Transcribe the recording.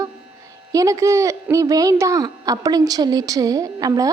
எனக்கு நீ வேண்டாம் அப்படின்னு சொல்லிட்டு நம்மளை.